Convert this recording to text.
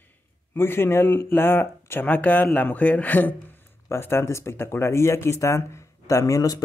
Muy genial la chamaca, la mujer, bastante espectacular. Y aquí están también los